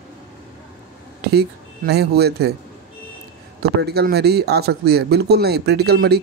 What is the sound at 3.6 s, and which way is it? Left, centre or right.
Speech, right.